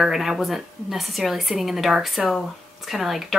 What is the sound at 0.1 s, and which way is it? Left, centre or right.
A woman's voice, centre.